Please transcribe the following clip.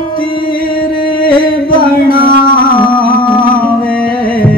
तीर बनावे।